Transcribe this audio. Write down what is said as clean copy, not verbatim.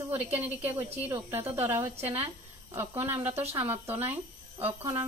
পরীক্ষা নিরীক্ষা করছি, রোগটা তো ধরা হচ্ছে না। এখন আমরা তো সামর্থ্য নাই। এখন।